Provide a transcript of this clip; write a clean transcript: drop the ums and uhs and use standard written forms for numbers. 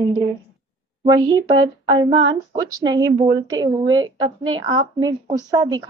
वहीं पर अरमान कुछ नहीं बोलते हुए अपने आप में गुस्सा दिखा।